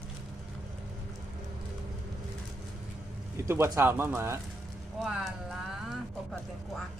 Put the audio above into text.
Itu buat Salma, Mak. Walah, kok batinku.